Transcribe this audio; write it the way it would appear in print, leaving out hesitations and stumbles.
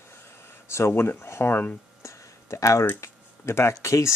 so it wouldn't harm the back case.